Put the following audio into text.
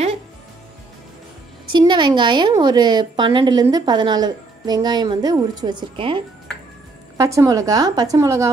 சின்ன வெங்காயம் ஒரு 12லேருந்து 14 வெங்காயம் வந்து உரித்து வச்சுருக்கேன். பச்சை மிளகா.